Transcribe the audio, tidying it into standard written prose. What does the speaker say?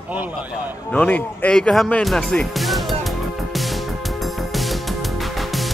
Ollaan joo. Noniin, eiköhän mennä siihen.